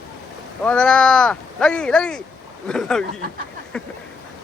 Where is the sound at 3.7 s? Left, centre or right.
Centre.